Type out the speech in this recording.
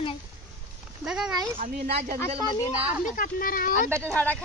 बघा गाईस, आम्ही ना जंगलमध्ये ना आंबे कापणार आहोत. आंब्याच्या झाडा.